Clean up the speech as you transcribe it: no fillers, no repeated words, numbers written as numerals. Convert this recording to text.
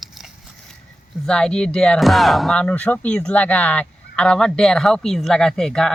যাইরি ডেরহা মানুষও পিস লাগায়, আর আমার ডেরহাও পিস লাগাইছে।